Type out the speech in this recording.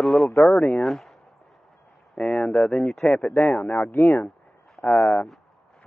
A little dirt in, and then you tamp it down. Now again,